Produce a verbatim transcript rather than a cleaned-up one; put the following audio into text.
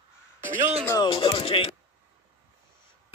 We all know how Jane.